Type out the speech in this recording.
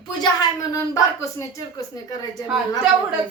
पूजा हाय म्हणून बारकुसने चिरकुसने करायचे म्हणून. तेवढंच.